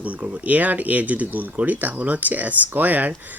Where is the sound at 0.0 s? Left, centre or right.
Right.